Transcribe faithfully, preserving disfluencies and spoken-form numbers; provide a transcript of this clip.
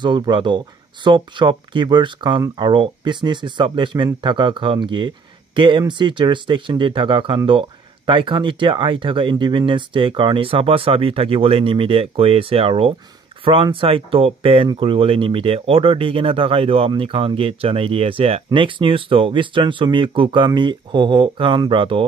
Pra to sob shopkeepers khan aro business establishment thaka khan ke K M C jurisdiction te thaka khan to tai khan etia ahi thaka Independence Day karne saba sabi thakibole nimite koi ase aro front side to ban kuribole nimite order di kena thaka etu apni khan ke janai di ase. Next news to Western Sumi Kukami Hoho khan pra to.